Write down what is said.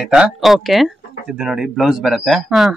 ಆಯ್ತಾ? ಓಕೆ. ಇದು ನೋಡಿ, ಬ್ಲೌಸ್ ಬರುತ್ತೆ.